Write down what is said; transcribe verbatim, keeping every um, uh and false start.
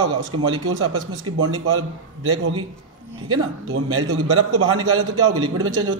होगा, उसके मॉलिक्यूल्स आपस में उसकी bonding power break होगी, ठीक है ना, तो वो मेल्ट होगी। बर्फ़ को बाहर निकालें तो क्या होगी, लिक्विड में चेंज होती।